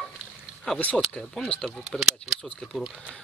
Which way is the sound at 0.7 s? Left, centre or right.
Centre.